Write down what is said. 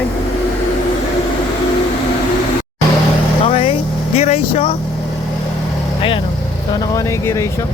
Okay, gear ratio. Ayan o. So nakuha na yung gear ratio.